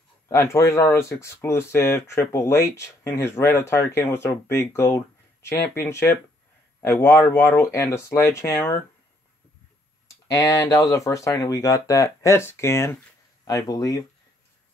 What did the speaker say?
And Toys R Us exclusive Triple H in his red attire came with a big gold championship, a water bottle, and a sledgehammer. And that was the first time that we got that head scan, I believe.